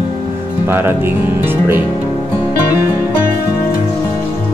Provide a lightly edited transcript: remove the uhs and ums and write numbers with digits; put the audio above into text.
Para ding spray.